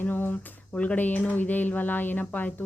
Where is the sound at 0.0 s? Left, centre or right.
Left.